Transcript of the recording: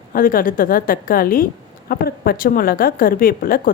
அதுக்கு அடுத்ததாக தக்காளி, அப்புறம் பச்சை மிளகா, கருவேப்பிலை,